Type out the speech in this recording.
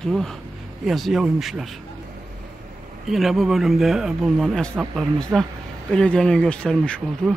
Yazıya uymuşlar. Yine bu bölümde bulunan esnaflarımız da belediyenin göstermiş olduğu.